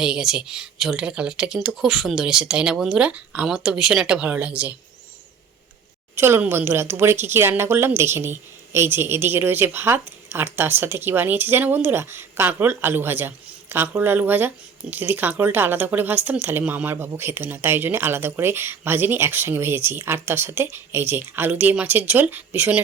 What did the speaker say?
হয়ে গেছে। ঝোলটার কালারটা কিন্তু খুব সুন্দর এসেছে, তাই না বন্ধুরা? আমার তো ভীষণ একটা ভালো লাগছে। চলুন বন্ধুরা, দুপুরে কী কী রান্না করলাম দেখে নিই। এই যে এদিকে রয়েছে ভাত, আর তার সাথে কি বানিয়েছি জানো বন্ধুরা? কাঁকরোল আলু ভাজা। কাঁকরোল আলু ভাজা, যদি কাঁকরোলটা আলাদা করে ভাজতাম তাহলে মামার বাবু খেত না, তাই জন্য আলাদা করে ভাজিনি, একসঙ্গে ভেজেছি। আর তার সাথে এই যে আলু দিয়ে মাছের ঝোল, ভীষণ।